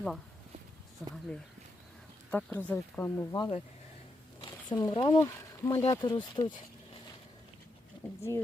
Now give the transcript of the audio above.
Взагалі. Так розрекламували. Це Мурано малята ростуть.